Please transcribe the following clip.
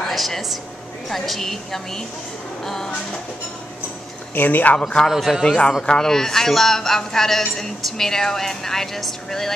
Delicious, crunchy, yummy. And the avocados, I think avocados. Yeah, I love avocados and tomato, and I just really like.